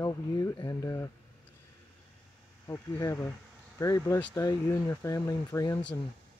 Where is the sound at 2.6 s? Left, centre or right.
Centre.